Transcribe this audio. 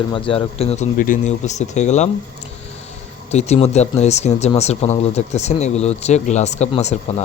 মাঝে আরেকটি নতুন ভিডিও নিয়ে উপস্থিত হয়ে গেলাম। তো ইতিমধ্যে আপনার স্ক্রিনে যে মাছের পোনাগুলো দেখতেছেন এগুলো হচ্ছে গ্লাস কাপ মাছের পোনা।